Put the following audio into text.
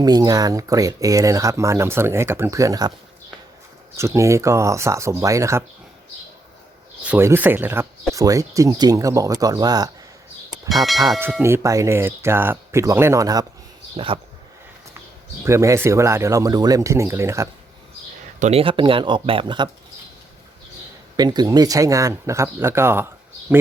มีงานเกรด A เลยนะครับ มานำเสนอให้กับเพื่อนๆนะครับ ชุดนี้ก็สะสมไว้นะครับ สวยพิเศษเลยนะครับ สวยจริงๆก็บอกไว้ก่อนว่า ถ้าพลาดชุดนี้ไปเนี่ยจะผิดหวังแน่นอนนะครับ เพื่อไม่ให้เสียเวลาเดี๋ยวเรามาดูเล่มที่ 1 กันเลยนะครับ ตัวนี้ครับเป็นงานออกแบบนะครับ เป็นกึ่งมีดใช้งานนะครับ แล้วก็มี